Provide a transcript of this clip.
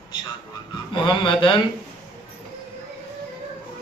Muhammadan.